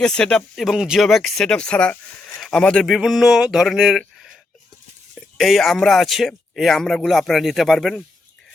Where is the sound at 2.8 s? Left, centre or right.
Centre.